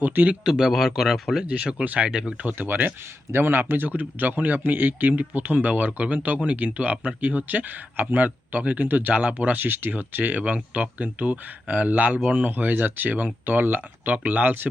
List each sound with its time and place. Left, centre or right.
0.0 s speech: right
0.4 s speech: centre
1.5 s speech: right
2.0 s speech: centre
2.6 s speech: right